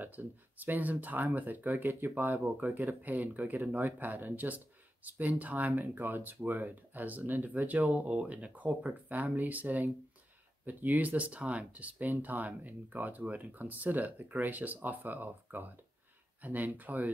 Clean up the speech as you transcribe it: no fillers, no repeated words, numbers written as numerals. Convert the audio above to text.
And spend some time with it. Go get your Bible, go get a pen, go get a notepad, and just spend time in God's Word as an individual or in a corporate family setting. But use this time to spend time in God's Word and consider the gracious offer of God. And then close.